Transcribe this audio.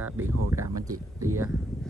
Biển Hồ Tràm anh chị, đi.